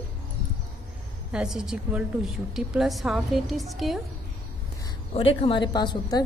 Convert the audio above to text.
S is equal to U T plus half A T square, और एक हमारे पास होता है।